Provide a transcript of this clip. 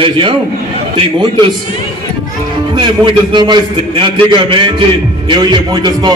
Região? Tem muitas, não é muitas não, mas tem. Antigamente eu ia muitas.